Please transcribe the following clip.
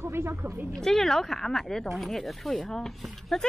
这是老卡买的东西，你给他退哈。那这。